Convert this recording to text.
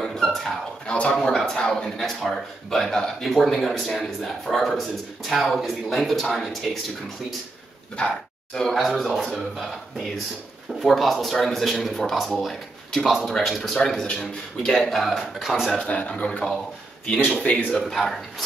To call tau. Now I'll talk more about tau in the next part, but the important thing to understand is that for our purposes, tau is the length of time it takes to complete the pattern. So as a result of these four possible starting positions and four possible, like, two possible directions per starting position, we get a concept that I'm going to call the initial phase of the pattern.